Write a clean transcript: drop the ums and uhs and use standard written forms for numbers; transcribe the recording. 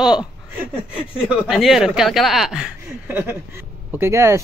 Anjir, kala-kala. Oke guys.